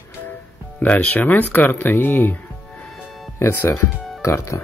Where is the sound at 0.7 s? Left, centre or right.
Left.